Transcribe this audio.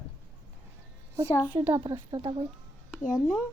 Вот Всё. Сюда просто давай. Я ну.